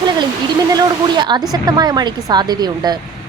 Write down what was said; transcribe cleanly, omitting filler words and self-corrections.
മേഖലകളിൽ ഇടിമിന്നലോടുകൂടിയ അതിശക്തമായ മഴയ്ക്ക് സാധ്യതയുണ്ട്.